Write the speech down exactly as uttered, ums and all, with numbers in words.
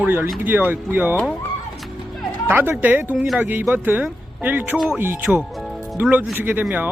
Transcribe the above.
열리게 되어 있고요. 닫을 때 동일하게 이 버튼 일 초, 이 초 눌러주시게 되면.